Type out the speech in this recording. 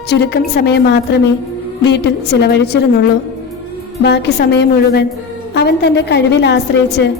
ചുരുക്കം സമയം മാത്രമേ വീട്ടിൽ ചിലവഴിച്ചിരുന്നുള്ളൂ. ബാക്കി സമയം മുഴുവൻ അവൻ തന്റെ കഴിവിൽ ആശ്രയിച്ച്.